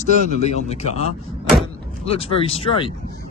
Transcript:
Externally on the car, looks very straight.